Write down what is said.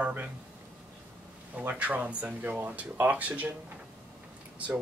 Carbon. Electrons then go on to oxygen. So